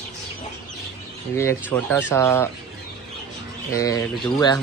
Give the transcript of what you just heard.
ये एक छोटा सा एक जू है।